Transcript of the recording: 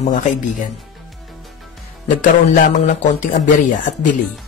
Mga kaibigan. Nagkaroon lamang ng konting aberya at delay.